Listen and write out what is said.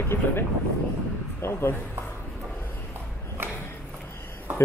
Aqui pra ver? Então vamos.